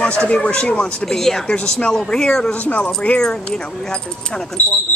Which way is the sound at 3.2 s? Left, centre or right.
Centre.